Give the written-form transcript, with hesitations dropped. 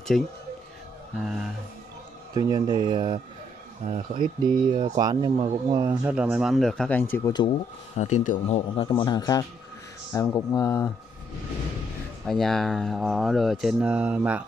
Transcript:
Chính. Tuy nhiên thì có ít đi quán nhưng mà cũng rất là may mắn được các anh chị cô chú tin tưởng ủng hộ các cái món hàng khác. Em cũng ở nhà order trên mạng.